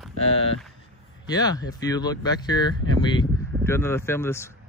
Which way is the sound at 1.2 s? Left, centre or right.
Centre.